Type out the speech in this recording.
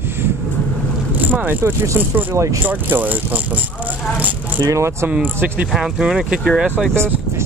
Come on, I thought you were some sort of like shark killer or something. You're gonna let some 60-pound tuna kick your ass like this?